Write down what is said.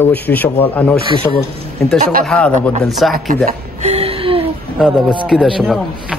وش في شغل، أنا وش في شغل، انت شغل هذا بدل صح كده، هذا بس كده شغل.